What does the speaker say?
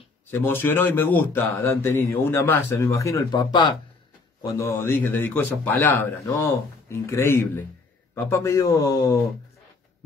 Se emocionó y me gusta Dante Niño, una masa, me imagino el papá cuando dedicó esas palabras, ¿no? Increíble. Papá medio.